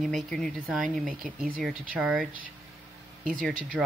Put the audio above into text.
You make your new design, you make it easier to charge, easier to draw.